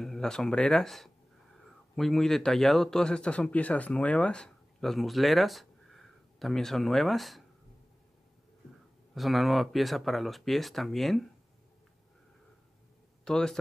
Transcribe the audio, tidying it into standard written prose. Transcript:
Las sombreras, muy muy detallado. Todas estas son piezas nuevas. Las musleras también son nuevas. Es una nueva pieza para los pies también. Toda esta